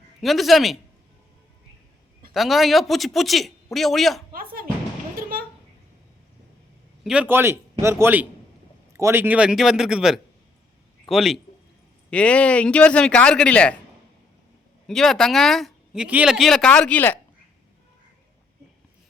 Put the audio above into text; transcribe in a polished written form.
இங்கே வந்து சாமி. தங்கம், இங்கே வா, பூச்சி பூச்சி, ஒடியா ஒடியா. வா சாமி, வந்துருமா. இங்கே பாரு கோழி, இங்கே பாரு கோழி, கோழி இங்கே வா, இங்கே வந்திருக்குது பாரு கோழி. ஏ இங்கே வர சாமி, கார் கடியில் இங்கே வா தங்க. இங்கே கீழே கீழே, கார் கீழே.